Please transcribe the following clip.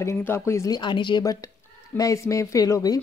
Bargaining तो आपको easily आनी चाहिए, बट मैं इसमें फेल हो गई।